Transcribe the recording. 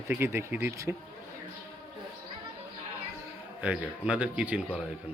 থেকে দেখিয়ে দিচ্ছি। এই যে ওনাদের কিচেন করা এখানে।